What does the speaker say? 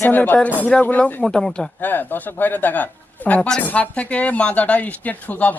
পিছনের পায়ের গিরাগুলো মোটা মোটা। হ্যাঁ, দর্শক ভাইরা দেখান একবারে ঘাট থেকে মাজাটা স্ট্রেট সোজা।